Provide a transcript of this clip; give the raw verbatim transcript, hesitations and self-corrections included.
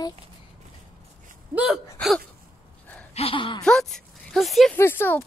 Wat? Dat is hier verstopt.